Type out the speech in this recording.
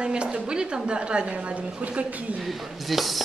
Место были там, да, ранее найдены, хоть какие-либо? Здесь.